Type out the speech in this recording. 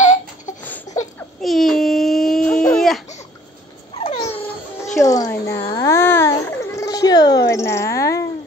ইয়া সোনা সোনা।